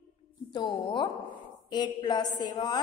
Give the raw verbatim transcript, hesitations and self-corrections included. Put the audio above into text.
તો eight plus seven.